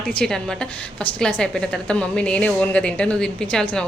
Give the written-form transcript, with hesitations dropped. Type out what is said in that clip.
ఇచ్చిండు అనమాట. First class అయిపోయిన తర్వాత మమ్మీ నేనే ఓన్గా తింటాను, నువ్వు తినిపించాల్సిన.